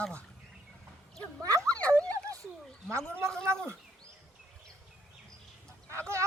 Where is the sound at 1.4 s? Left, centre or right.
Right.